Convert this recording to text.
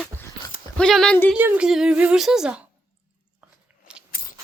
Hocam ben deliliyorum ki bir vursanıza.